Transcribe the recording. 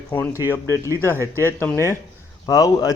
ફોનથી અપડેટ લીધા છે તે જ તમને ભાવ.